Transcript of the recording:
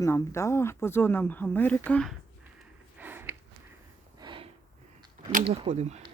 Да, по зонам Америка. І заходимо.